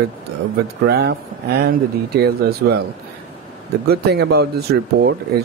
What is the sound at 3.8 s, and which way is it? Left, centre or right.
Speech, right.